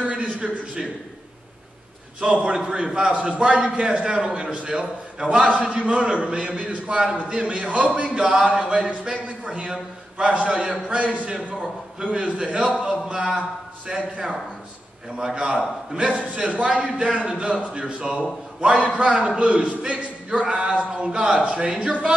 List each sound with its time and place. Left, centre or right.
0.0 s a sound: right
2.1 s a man's voice: right
13.1 s speech: centre
13.8 s a man's voice: right
16.3 s a man's voice: right